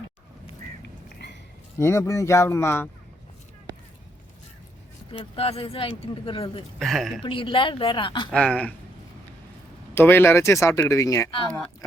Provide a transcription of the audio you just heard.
நீ எப்படி சாப்பிடுமா? தோசை கீசை வாங்கி தின்னுக்கிறது. இப்படி இல்லை வேற. ஆ, துவையல் அரைச்சி சாப்பிட்டுக்கிடுவீங்க. ஆமாம்.